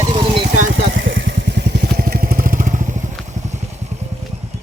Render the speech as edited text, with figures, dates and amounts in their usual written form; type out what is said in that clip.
બધું મેકાન સાથ.